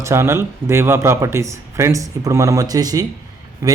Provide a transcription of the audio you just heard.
Channel Deva properties. Friends, ఇప్పుడు మనం వచ్చేసి